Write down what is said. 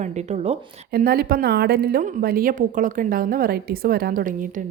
കണ്ടിട്ടുള്ളൂ. എന്നാലിപ്പോൾ നാടനിലും വലിയ പൂക്കളൊക്കെ ഉണ്ടാകുന്ന വെറൈറ്റീസ് വരാൻ തുടങ്ങിയിട്ടുണ്ട്.